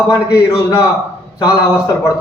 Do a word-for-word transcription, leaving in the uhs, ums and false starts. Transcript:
పాపానికి ఈ రోజున చాలా అవస్థలు పడుతున్నారు.